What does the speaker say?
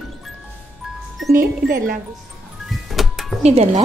ഇനി ഇതെല്ലാം.